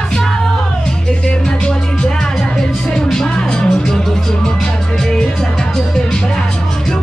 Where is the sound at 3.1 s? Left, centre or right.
Left.